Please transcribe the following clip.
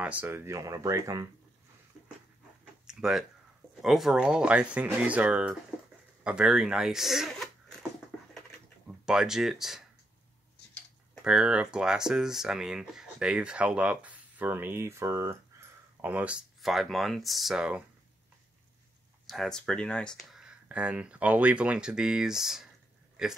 So you don't want to break them. But overall, I think these are a very nice budget pair of glasses. I mean, they've held up for me for almost 5 months, so that's pretty nice. And I'll leave a link to these if